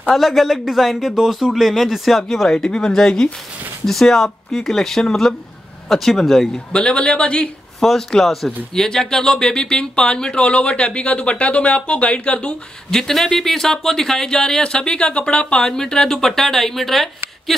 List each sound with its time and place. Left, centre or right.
0.1 s a man's voice: centre
6.7 s speech: centre
7.8 s a man's voice: centre; by 12.5 s left
12.9 s speech: centre